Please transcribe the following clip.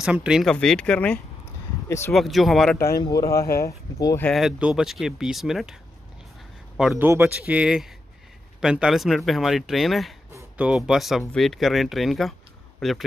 हम ट्रेन का वेट कर रहे हैं। इस वक्त जो हमारा टाइम हो रहा है वो है 2:20 और 2:45 पे हमारी ट्रेन है। तो बस अब वेट कर रहे हैं ट्रेन का, और जब।